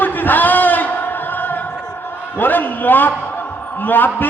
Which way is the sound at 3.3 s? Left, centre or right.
Left.